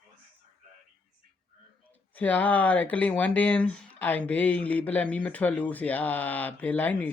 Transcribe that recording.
ဆရာတဲ့ကလင်1တင်းအိုင်ဘိန်းလေးပလက်မီးမထွက်လို့ဆရာဘယ်လိုင်းတွေ။